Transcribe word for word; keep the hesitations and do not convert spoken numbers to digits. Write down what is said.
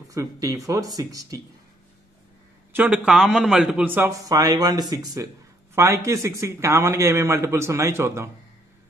Fifty four, sixty. చూడండి, common multiples of five and six. ఫైవ్కి సిక్స్కి కామన్గా ఏమేమి మల్టిపుల్స్ ఉన్నాయి చూద్దాం.